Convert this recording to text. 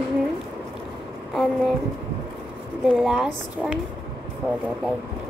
And then the last one, fold it like